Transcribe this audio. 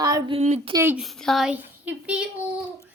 Kalbimin tek sahibi o.